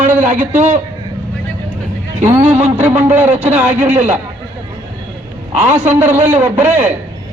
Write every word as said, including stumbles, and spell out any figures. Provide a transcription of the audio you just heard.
ಆಗಿತ್ತು. ಇನ್ನೂ ಮಂತ್ರಿಮಂಡಲ ರಚನೆ ಆಗಿರಲಿಲ್ಲ. ಆ ಸಂದರ್ಭದಲ್ಲಿ ಒಬ್ಬರೇ.